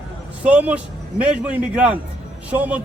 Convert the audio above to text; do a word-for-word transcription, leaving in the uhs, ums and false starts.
Somos mesmo imigrantes. Somos.